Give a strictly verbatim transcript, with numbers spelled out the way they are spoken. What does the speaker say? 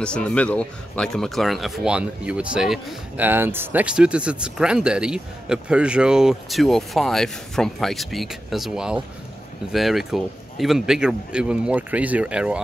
It's in the middle, like a McLaren F one, you would say. And next to it is its granddaddy, a Peugeot two oh five from Pikes Peak as well. Very cool. Even bigger, even more crazier aero.